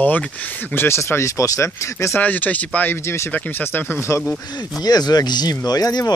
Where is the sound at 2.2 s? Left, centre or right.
Left.